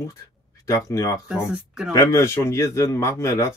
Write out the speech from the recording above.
Ich dachte, ja, komm, ist, genau. Wenn wir schon hier sind, machen wir das.